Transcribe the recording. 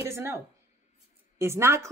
Is no. It's not.